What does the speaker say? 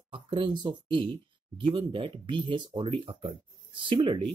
occurrence of A given that B has already occurred. Similarly,